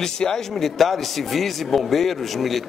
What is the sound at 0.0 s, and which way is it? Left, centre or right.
Speech, centre.